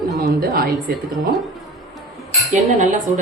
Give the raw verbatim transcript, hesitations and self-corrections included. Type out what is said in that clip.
நம்ம வந்து ஆயில் சேர்த்துக்கிறோம். எண்ணெய் நல்லா சூட.